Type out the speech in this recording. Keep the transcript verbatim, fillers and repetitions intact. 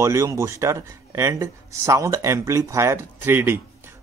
Volume booster and sound amplifier three D.